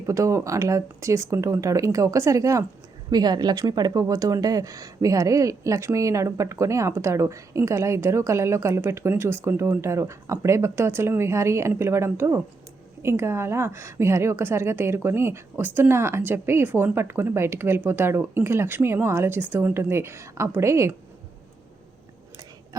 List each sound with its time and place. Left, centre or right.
0.1 s a woman's voice: right
3.1 s a woman's voice: right